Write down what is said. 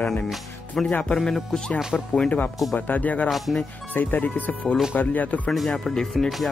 में। तो फ्रेंड्स यहाँ पर मैंने कुछ यहाँ पर पॉइंट आपको बता दिया, अगर आपने सही तरीके से फॉलो कर लिया तो फ्रेंड्स यहाँ पर डेफिनेटली।